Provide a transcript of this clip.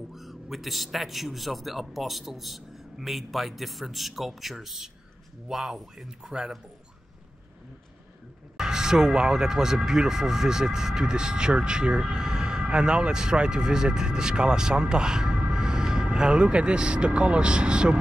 With the statues of the apostles made by different sculptures. Wow, incredible. So wow, that was a beautiful visit to this church here. And now let's try to visit the Scala Santa. And look at this, the colors so